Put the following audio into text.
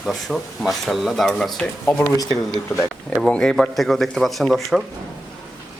দর্শক মাশাআল্লাহ দারুণ আছে। অপর পিস থেকে যদি একটু দেখ, এবং এই বার থেকেও দেখতে পাচ্ছেন দর্শক।